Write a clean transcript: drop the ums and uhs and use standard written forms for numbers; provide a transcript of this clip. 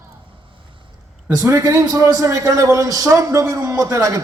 রাসূল করিম সাল্লাল্লাহু আলাইহি ওয়াসাল্লাম এই কারণে বলেন, সব নবীর উম্মতের আগে।